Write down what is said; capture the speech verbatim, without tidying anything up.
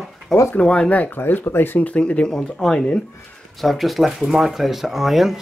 I was gonna iron their clothes, but they seem to think they didn't want ironing, so I've just left with my clothes to iron.